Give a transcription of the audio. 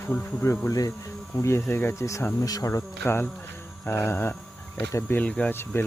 ফুল ফুটবে বলে কুঁড়ি এসে গেছে। সামনে শরৎকাল। এটা বেল গাছ।